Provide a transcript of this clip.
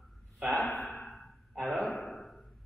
Fath, arrow.